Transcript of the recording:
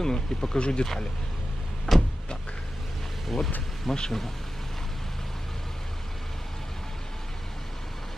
И покажу детали. Так, вот машина.